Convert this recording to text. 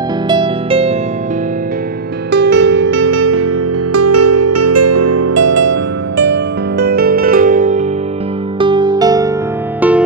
(no speech)